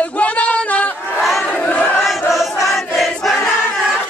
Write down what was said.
Banana.